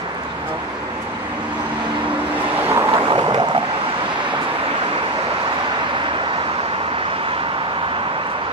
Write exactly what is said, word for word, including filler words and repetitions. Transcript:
No.